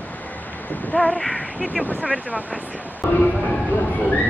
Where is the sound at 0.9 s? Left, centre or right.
Left.